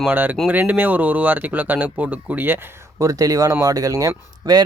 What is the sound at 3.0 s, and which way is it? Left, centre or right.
Speech, right.